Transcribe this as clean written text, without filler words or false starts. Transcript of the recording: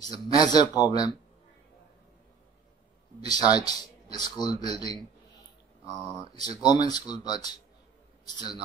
It's a major problem besides the school building. It's a government school, but still not.